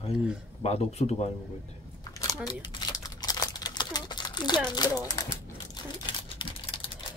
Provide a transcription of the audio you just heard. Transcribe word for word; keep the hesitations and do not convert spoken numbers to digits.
아니, 맛 없어도 많이 먹어야 돼. 아니야. 어, 입에 안 들어가.